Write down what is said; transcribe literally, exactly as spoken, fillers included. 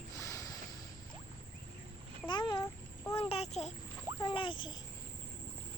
দামো উন্ডাছে উন্ডাছে।